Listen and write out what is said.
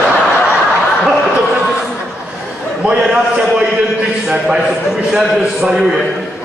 To przecież moja reakcja była identyczna, jak Państwo myślałem, że zwariuję.